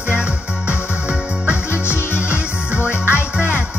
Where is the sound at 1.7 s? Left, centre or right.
Left.